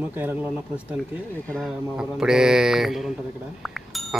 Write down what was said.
కైరంలో ఉన్న ప్రస్తుతానికి ఇక్కడ మా అప్పుడే ఉంటారు ఇక్కడ.